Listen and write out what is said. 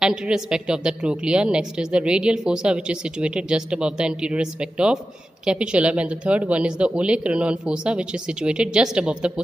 anterior aspect of the trochlea. Next is the radial fossa, which is situated just above the anterior aspect of capitulum. And the third one is the olecranon fossa, which is situated just above the